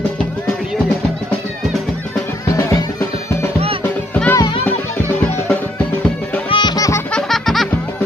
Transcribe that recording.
Video.